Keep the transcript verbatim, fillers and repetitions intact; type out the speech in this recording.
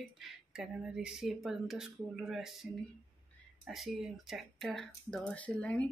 କାରଣ ରିଷି ଏପର୍ଯ୍ୟନ୍ତ ସ୍କୁଲରୁ ଆସିନି। ଆସି ଚାରିଟା ଦଶ ହେଲାଣି।